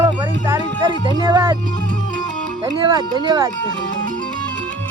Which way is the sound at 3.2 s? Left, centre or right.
Centre.